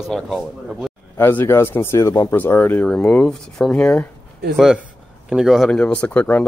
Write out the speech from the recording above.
Want to call it. As you guys can see, the bumper's already removed from here. Cliff, can you go ahead and give us a quick rundown?